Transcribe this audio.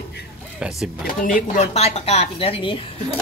80 บาท เดี๋ยวพรุ่งนี้กูโดนป้ายประกาศอีกแล้วทีนี้